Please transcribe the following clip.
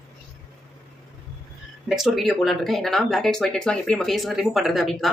Next ஒரு video போலான்னு இருக்கேன். என்னன்னா, black heads, white ஹெட்ஸ்லாம் எப்படி நம்ம ஃபேஸ்ல ரிமூவ் பண்ணுறது அப்படின்னு தான்.